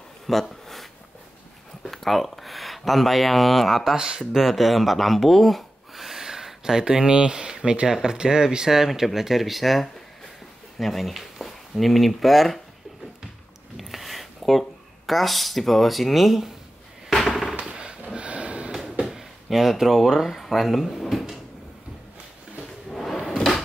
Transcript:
4. Kalau tanpa yang atas itu ada 4 lampu. Setelah itu ini meja kerja bisa, meja belajar bisa. Ini apa ini? Ini minibar, kulkas di bawah sini. Ini ada drawer random.